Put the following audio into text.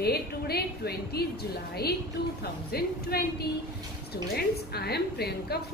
Today 20 July 2020. Students, I am Priyanka.